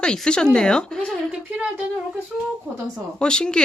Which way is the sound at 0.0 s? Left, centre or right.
Centre.